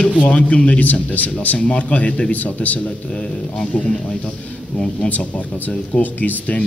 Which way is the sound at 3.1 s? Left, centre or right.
Left.